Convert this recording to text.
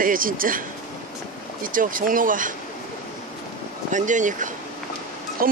예, 진짜 이쪽 종로가 완전히.